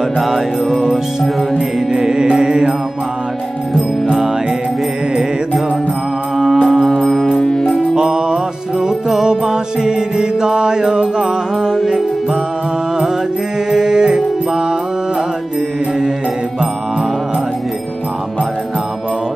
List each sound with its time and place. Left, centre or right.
1.9 s music: right
2.2 s mantra: right
6.3 s music: centre
7.3 s music: left
7.9 s music: right
13.7 s music: centre